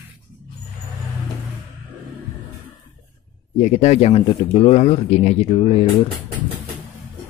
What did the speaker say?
Ya kita jangan tutup dulu lah lur, gini aja dulu ya lur.